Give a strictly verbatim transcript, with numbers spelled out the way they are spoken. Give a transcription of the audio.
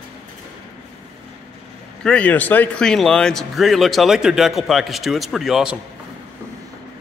Great units, nice clean lines, great looks. I like their decal package too. It's pretty awesome.